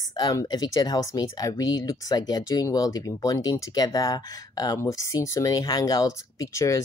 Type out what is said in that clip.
Evicted housemates are really looks like they are doing well. They've been bonding together. We've seen so many hangout pictures.